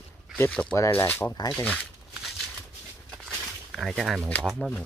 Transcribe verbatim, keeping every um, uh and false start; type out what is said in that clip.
Tiếp tục ở đây là có cái cả nhà. Ai chắc ai bằng cỏ mới bằng.